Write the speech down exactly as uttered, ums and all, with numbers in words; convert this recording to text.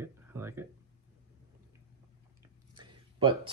I like it. But.